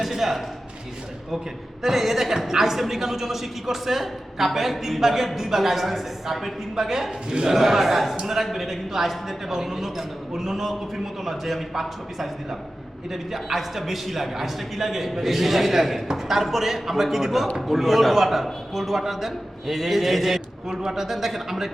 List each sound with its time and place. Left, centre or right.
0.0 s a woman's voice: centre
1.8 s a woman's voice: centre
7.3 s a man's voice: centre
7.5 s a man's voice: centre